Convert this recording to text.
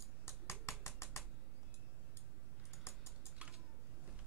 (no speech)